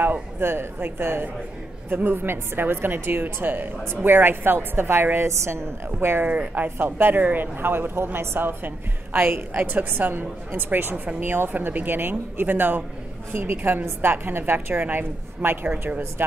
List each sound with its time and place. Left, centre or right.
0.0 s speech: right
5.9 s speech: right
6.2 s speech: right
6.8 s speech: right
11.5 s speech: right